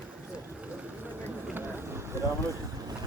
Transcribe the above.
Selamünaleyküm.